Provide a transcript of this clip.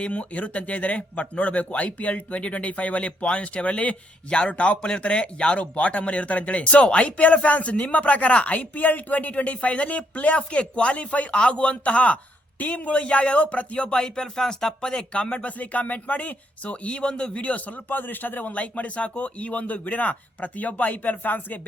Team ಇರುತ್ತೆ ಅಂತ ಹೇಳಿದ್ದಾರೆ. ಬಟ್ ನೋಡಬೇಕು, ಐಪಿಎಲ್ 2025 ಅಲ್ಲಿ ಪಾಯಿಂಟ್ಸ್ ಟೇಬಲ್ ಅಲ್ಲಿ ಯಾರು ಟಾಪ್ ಅಲ್ಲಿ ಇರ್ತಾರೆ, ಯಾರು ಬಾಟಮ್ ಅಲ್ಲಿ ಇರ್ತಾರೆ ಅಂತೇಳಿ. So IPL fans, ನಿಮ್ಮ ಪ್ರಕಾರ ಐಪಿಎಲ್ 2025 ನಲ್ಲಿ ಪ್ಲೇ ಆಫ್ ಗೆ ಕ್ವಾಲಿಫೈ ಆಗುವಂತಹ ಟೀಮ್ಗಳು ಯಾವ್ಯಾವ? ಪ್ರತಿಯೊಬ್ಬ ಐಪಿಎಲ್ ಫ್ಯಾನ್ಸ್ ತಪ್ಪದೆ ಕಾಮೆಂಟ್ ಬಾಕ್ಸ್ ಅಲ್ಲಿ ಕಾಮೆಂಟ್ ಮಾಡಿ. ಸೊ ಈ ಒಂದು ವಿಡಿಯೋ ಸ್ವಲ್ಪ ಆದ್ರೂ ಇಷ್ಟ ಆದ್ರೆ ಒಂದು ಲೈಕ್ ಮಾಡಿ ಸಾಕು. ಈ ಒಂದು ವಿಡಿಯೋನ ಪ್ರತಿಯೊಬ್ಬ ಐಪಿಎಲ್ ಫ್ಯಾನ್ಸ್ಗೆ.